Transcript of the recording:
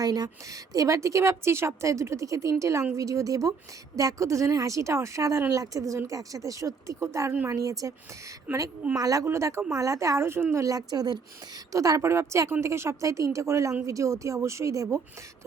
না। তো এবার থেকে ভাবছি সপ্তাহে 2টো থেকে 3টে লং ভিডিও দেবো। দেখো দুজনের হাসিটা অসাধারণ লাগছে দুজনকে একসাথে, সত্যি খুব দারুণ মানিয়েছে। মানে মালাগুলো দেখো, মালাতে আরও সুন্দর লাগছে ওদের। তো তারপরে ভাবছি এখন থেকে সপ্তাহে 3টে করে লং ভিডিও অতি অবশ্যই দেবো। তো।